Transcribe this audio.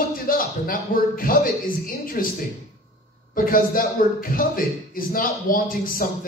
Looked it up, and that word covet is interesting because that word covet is not wanting something.